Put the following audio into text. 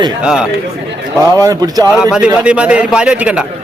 ആ. പാവാനെ പിടിച്ച ആള്. മതി മതി മതി, ഇനി പാല് പറ്റിക്കണ്ട.